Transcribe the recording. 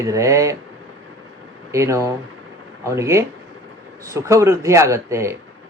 ಏನು, ಅವನಿಗೆ ಸುಖವೃದ್ಧಿ ಆಗತ್ತೆ.